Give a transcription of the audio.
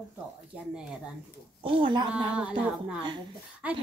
To jan ne ran. Oh, la na to. La na. Ai.